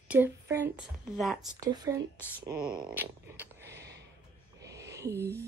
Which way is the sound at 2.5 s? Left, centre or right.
Right.